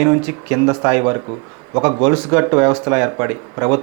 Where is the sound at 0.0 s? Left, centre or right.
Centre.